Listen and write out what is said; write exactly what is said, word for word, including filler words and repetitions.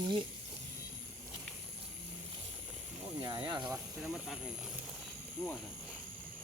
โอ้หญ้าเนี่ยครับจะมาตัดให้ ง่วงครับ